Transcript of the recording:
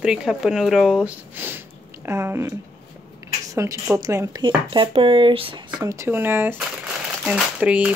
3 cup of noodles, some chipotle and peppers, some tunas, and 3